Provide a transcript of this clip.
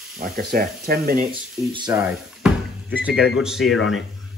Like I said, 10 minutes each side, just to get a good sear on it.